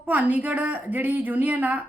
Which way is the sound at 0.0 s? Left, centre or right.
Right.